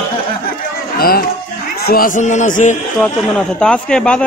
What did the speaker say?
হ্যাঁ, সোয়া চন্দন আছে। সোয়া চন্দন আছে। তা আজকে বাজার।